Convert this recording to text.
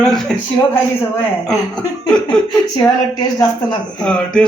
शिळ खायची सवय आहे. शिळाला टेस्ट जास्त लागते. टेस्ट.